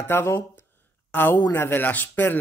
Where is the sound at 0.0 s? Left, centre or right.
Left.